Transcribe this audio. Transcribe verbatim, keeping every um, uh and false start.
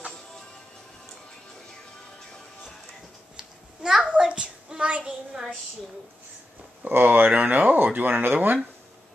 Now which Mighty Mushy? Oh, I don't know. Do you want another one?